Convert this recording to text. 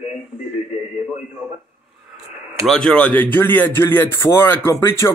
Roger, Roger. Juliet, Juliet 4, complete your